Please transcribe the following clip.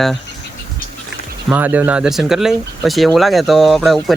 મહાદેવના દર્શન કરી લઈ, પછી એવું લાગે તો આપણે ઉપર.